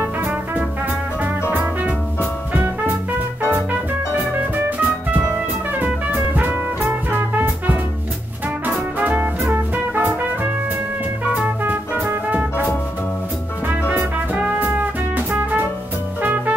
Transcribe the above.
(no speech)